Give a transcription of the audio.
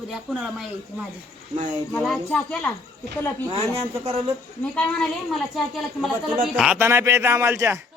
उद्या कुणाला माया येते माझी? मला चहा केला की तलप येते. आम्ही आमचं करायला. मी काय म्हणाले, मला चहा केला की मला तलप येते. आता नाही प्यायचं आम्हाला चहा.